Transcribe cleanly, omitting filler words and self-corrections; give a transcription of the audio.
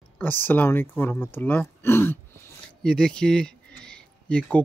अस्सलाम वालेकुम रहमतुल्लाह। ये देखिए, ये।